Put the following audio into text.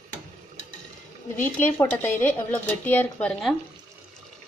இது வீட்டிலே போட்ட தயிர் எவ்வளோ கெட்டியாக இருக்குது பாருங்கள்.